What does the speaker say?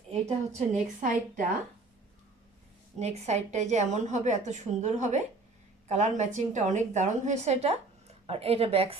এটা হচ্ছে নেক সাইডটা। নেক সাইডটাই যে এমন হবে, এত সুন্দর হবে। কালার ম্যাচিংটা অনেক দারুণ হয়েছে এটা। আর এটা ব্যাক।